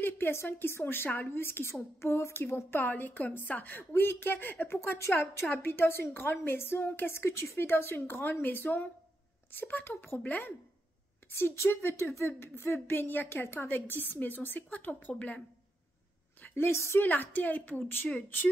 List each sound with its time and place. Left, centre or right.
0.0 s speech: left
2.4 s speech: left
4.6 s a woman's voice: left
11.3 s speech: left
16.5 s a woman's voice: left
17.0 s speech: left